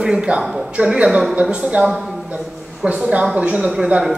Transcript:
Un campo, cioè lui andò da questo campo dicendo al proprietario: